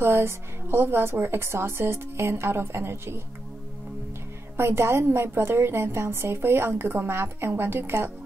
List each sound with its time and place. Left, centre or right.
0.0 s a woman's voice: right
4.6 s a woman's voice: right